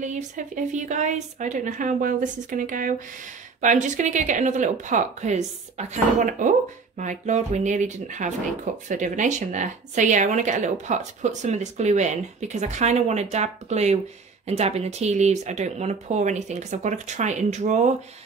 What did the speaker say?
Leaves, have you guys? I don't know how well this is going to go, but I'm just going to go get another little pot because I kind of want to, oh my lord, we nearly didn't have a cup for divination there. So yeah, I want to get a little pot to put some of this glue in because I kind of want to dab glue and dab in the tea leaves. I don't want to pour anything because I've got to try and draw.